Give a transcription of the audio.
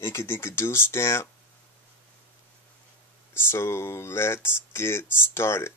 Inkadinkado stamp. So let's get started.